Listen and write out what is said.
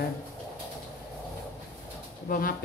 Bon.